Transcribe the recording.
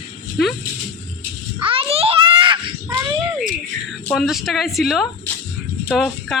50 টাকায় ছিল তো।